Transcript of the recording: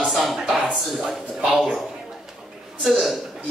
上大自然的包容，这个。